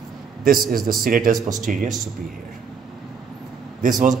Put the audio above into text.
This is the serratus posterior superior. This was